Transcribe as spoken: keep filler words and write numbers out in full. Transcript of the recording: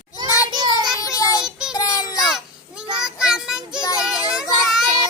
ഇന്നത്തെ വീഡിയോ ഇത്രയേ ഉള്ളൂ. നിങ്ങൾ കമന്റ് ചെയ്യണം.